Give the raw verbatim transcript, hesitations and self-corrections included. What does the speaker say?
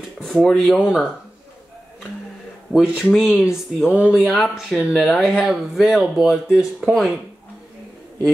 for the owner, which means the only option that I have available at this point.